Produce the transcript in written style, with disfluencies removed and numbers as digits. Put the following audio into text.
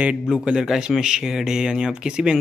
Red blue colour का इसमें shade है, यानी आप किसी भी।